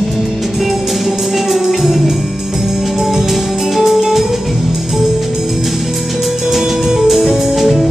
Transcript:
(no speech)